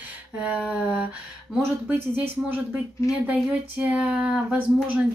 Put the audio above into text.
Может быть, здесь, может быть, не даете возможность.